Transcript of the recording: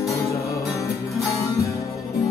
Koca dünya.